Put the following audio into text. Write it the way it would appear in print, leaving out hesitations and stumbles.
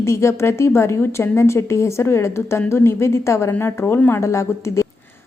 ಇದೀಗ ಪ್ರತಿ ಬಾರಿಯೂ ಚಂದನ್ ಶೆಟ್ಟಿ ಹೆಸರು ಎಳೆದು ತಂದು ನಿವೇದಿತಾ ಅವರನ್ನ ಟ್ರೋಲ್ ಮಾಡಲಾಗುತ್ತಿದೆ.